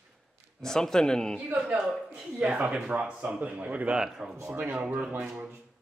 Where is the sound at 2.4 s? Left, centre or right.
Centre.